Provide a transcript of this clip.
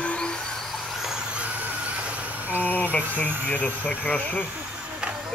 Oh, Maxime qui vient de s'accrocher.